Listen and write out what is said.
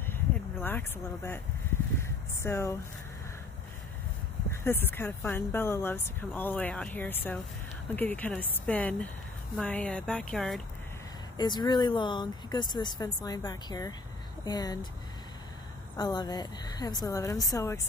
and relax a little bit. So this is kind of fun. Bella loves to come all the way out here, so I'll give you kind of a spin. My backyard is really long. It goes to this fence line back here, and I love it. I absolutely love it. I'm so excited.